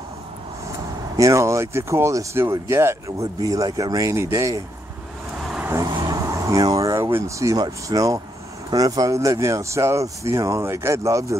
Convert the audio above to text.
You know, like the coldest it would get would be like a rainy day. Like, you know, where I wouldn't see much snow. But if I lived down south, you know, like I'd love to